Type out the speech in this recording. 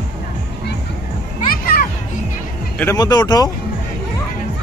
এটার মধ্যে ওঠো।